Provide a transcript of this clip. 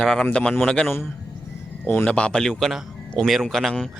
Nararamdaman mo na ganun, o nababaliw ka na, o meron ka ng